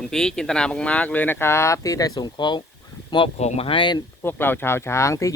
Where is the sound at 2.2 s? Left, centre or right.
Left.